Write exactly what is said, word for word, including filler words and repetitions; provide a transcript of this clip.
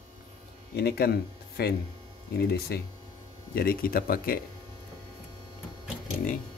Ini kan fan, ini D C. Jadi kita pakai ini.